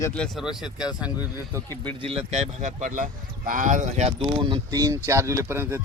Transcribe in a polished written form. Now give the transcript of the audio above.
राज्यातल्या सर्व शेतकऱ्यांना सांगू इच्छितो की बीड जिल्ह्यात काही भागात पडला. आज ह्या 2, 3, 4 जुलैपर्यंत.